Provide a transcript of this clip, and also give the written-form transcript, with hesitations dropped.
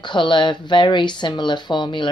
Colour, very similar formula.